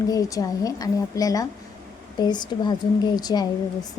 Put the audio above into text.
घ्यायची आहे आणि आपल्याला पेस्ट भाजून घ्यायची आहे व्यवस्थित.